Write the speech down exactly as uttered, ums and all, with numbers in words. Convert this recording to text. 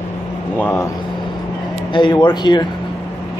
Uma... Hey, you work here?